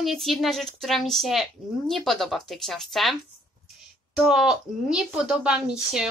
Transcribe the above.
Koniec jedna rzecz, która mi się nie podoba w tej książce, to nie podoba mi się